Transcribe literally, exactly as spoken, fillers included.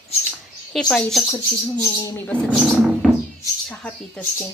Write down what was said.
हे पहा, इथं खुर्ची घेऊन मी नेहमी बसत असते, चहा पित असते.